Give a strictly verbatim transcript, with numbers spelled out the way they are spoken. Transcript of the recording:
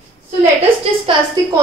So let us discuss the